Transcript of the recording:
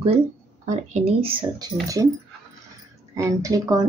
Google or any search engine and click on